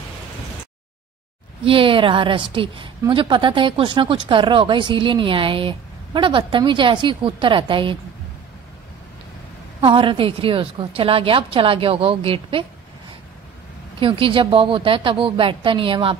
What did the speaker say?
ये रहा रस्टी, मुझे पता था ये कुछ ना कुछ कर रहा होगा, इसीलिए नहीं आया ये। बड़ा बदतमीज, ऐसे ही कूदता रहता है ये। और देख रही हो उसको, चला गया, अब चला गया होगा वो गेट पे, क्योंकि जब बॉब होता है तब वो बैठता नहीं है वहाँ।